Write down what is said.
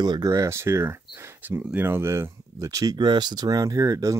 Grass here. So, you know, the cheatgrass that's around here, it doesn't